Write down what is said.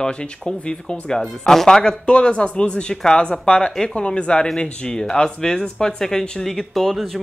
Então a gente convive com os gases. Apaga todas as luzes de casa para economizar energia. Às vezes pode ser que a gente ligue todas de